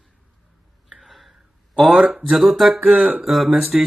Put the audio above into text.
اور جدوں تک میں سٹیج